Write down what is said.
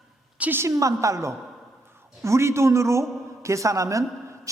70만 달러. 우리 돈으로 계산하면